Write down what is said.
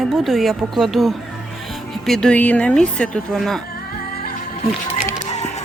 Не буду, я покладу, піду її на місце, тут вона.